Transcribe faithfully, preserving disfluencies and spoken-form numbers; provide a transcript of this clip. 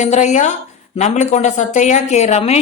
Chandraiah, Namalikonda Sattaiah, K Ramesh.